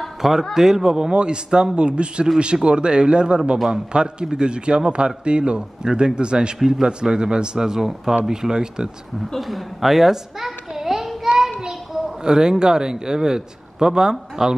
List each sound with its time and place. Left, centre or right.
0.2 s a man's voice: centre
9.4 s a child's voice: centre
11.2 s a sound: centre
11.6 s a woman's voice: right